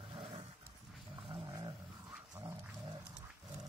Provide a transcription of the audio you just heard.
(no speech)